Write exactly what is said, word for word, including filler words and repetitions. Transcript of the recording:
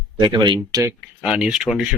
একেবারে intact, unused condition.